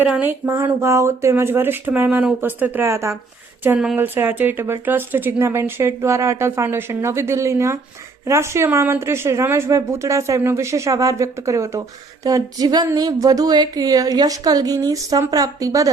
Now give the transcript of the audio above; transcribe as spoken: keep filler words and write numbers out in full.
અનેક મહાનુભાવો તેમજ વરિષ્ઠ મહેમાનો ઉપસ્થિત રહ્યા હતા. જનમંગલ સેવા ચેરિટેબલ ટ્રસ્ટ, જિજ્ઞાબેન શેઠ દ્વારા અટલ ફાઉન્ડેશન નવી દિલ્હીના રાષ્ટ્રીય મહામંત્રી શ્રી રમેશભાઈ ભૂતડા સાહેબનો વિશેષ આભાર વ્યક્ત કર્યો હતો. તેમજ જીવનની વધુ એક યશકલગીની સંપ્રાપ્તિ બદલ.